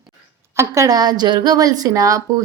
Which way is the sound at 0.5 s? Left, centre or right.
Right.